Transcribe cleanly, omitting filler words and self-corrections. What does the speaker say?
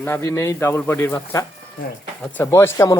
নাভি নেই, ডাবল বডির বাচ্চা। হ্যাঁ। আচ্ছা, বয়স কেমন?